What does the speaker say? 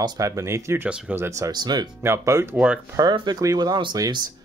Mouse pad beneath you just because it's so smooth. Now, both work perfectly with arm sleeves.